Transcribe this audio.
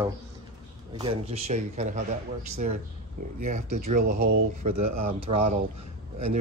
Again, just show you kind of how that works there. You have to drill a hole for the throttle, and